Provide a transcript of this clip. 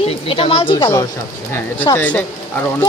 এটা multi colour. 700। হ্যাঁ, এটা চাইলে আর অনেক।